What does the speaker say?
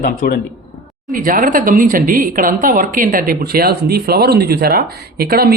చూడండి, జాగ్రత్తగా గమనించండి. ఇక్కడ అంతా వర్క్ ఏంటంటే ఇప్పుడు చేయాల్సింది ఫ్లవర్ ఉంది చూసారా, ఇక్కడ.